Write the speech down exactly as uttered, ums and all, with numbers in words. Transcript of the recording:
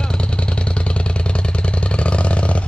(no speech)